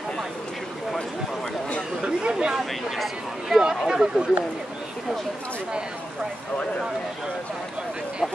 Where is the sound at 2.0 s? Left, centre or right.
Right.